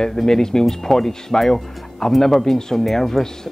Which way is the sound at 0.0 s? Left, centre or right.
Centre.